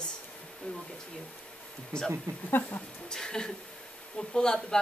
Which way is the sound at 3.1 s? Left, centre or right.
Centre.